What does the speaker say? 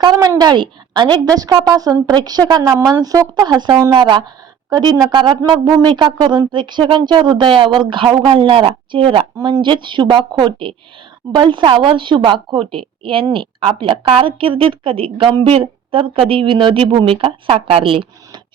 नमस्कार मंडळी, अनेक दशकापासून प्रेक्षकांना मनसोक्त हसवणारा, कधी नकारात्मक भूमिका करून प्रेक्षकांच्या हृदयावर घाव घालणारा चेहरा म्हणजेच शुभा खोटे. बलसावर शुभा खोटे यांनी आपल्या कारकिर्दीत कधी गंभीर तर कधी विनोदी भूमिका साकारली.